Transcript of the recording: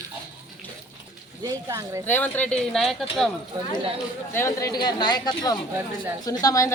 జై కాంగ్రెస్. రేవంత్ రెడ్డి నాయకత్వం, రేవంత్ రెడ్డి గారి నాయకత్వం, సునీతా మహేందర్.